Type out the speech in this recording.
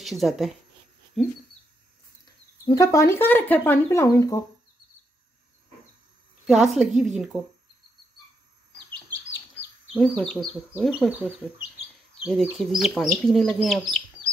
ज़्यादा है। इनका पानी कहाँ रखा है? पानी पिलाऊँ इनको, प्यास लगी हुई इनको। ओए होए होए होए होए होए होए। ये देखिए जी, ये पानी पीने लगे हैं अब।